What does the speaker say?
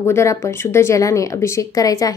अगोदर आपण शुद्ध जलाने अभिषेक करायचा आहे.